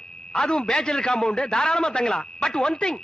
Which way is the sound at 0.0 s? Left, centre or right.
Left.